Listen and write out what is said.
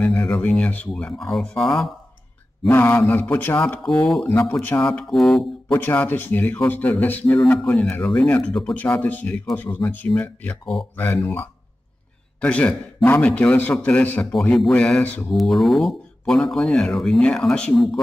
Rovině s úhlem alfa má na počátku počáteční rychlost ve směru nakloněné roviny a tuto počáteční rychlost označíme jako V0. Takže máme těleso, které se pohybuje vzhůru po nakloněné rovině a naším úkolem